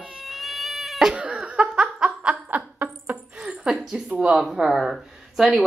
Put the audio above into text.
I just love her. So anyway.